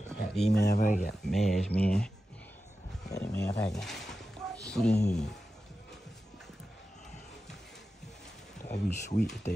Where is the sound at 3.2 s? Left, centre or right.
Centre.